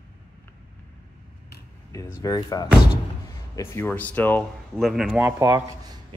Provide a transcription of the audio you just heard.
It is very fast. If you are still living in Wapak